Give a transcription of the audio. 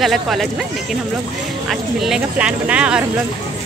अलग कॉलेज में, लेकिन हम लोग आज मिलने का प्लान बनाया और हम लोग।